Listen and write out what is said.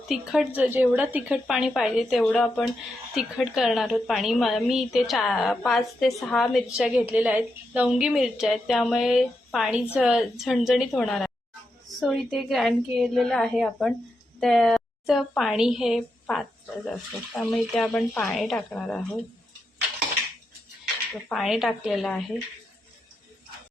तिखट जेवढं तिखट पाणी पाहिजे तेवढं आपण तिखट करणार आहोत पाणी. मी इथे 5 ते 6 मिरच्या घेतलेल्या आहेत, लवंगी मिरच्या आहेत, त्यामुळे पाणी झणझणीत होणार आहे. सो इथे ग्राइंड केलेलं आहे आपण, त्याचं पाणी हे पातळ असतं, त्यामुळे इथे आपण पाणी टाकणार आहोत. पाणी टाकलेलं आहे.